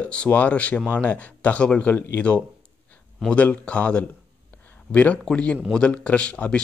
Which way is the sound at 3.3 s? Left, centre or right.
Left.